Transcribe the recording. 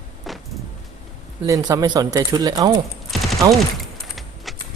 เล่นซ้ำไม่สนใจชุดเลย เอ้า เอ้า